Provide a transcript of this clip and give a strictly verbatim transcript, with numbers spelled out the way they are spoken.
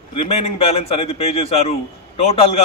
Remaining balance అనేది pay చేశారు. Total గా.